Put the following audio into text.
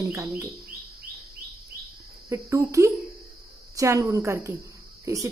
निकालेंगे, फिर 2 की चैन बुन करके फिर इसी।